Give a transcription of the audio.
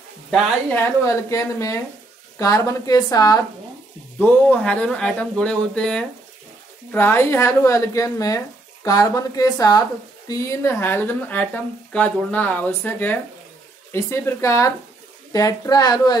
Die halo alkane में carbon के साथ दो हैलोजन एटम जुड़े होते हैं। Try halo alkane में कार्बन के साथ तीन हैलोजन एटम का जुड़ना आवश्यक है। इसी प्रकार टेट्रा हेलो।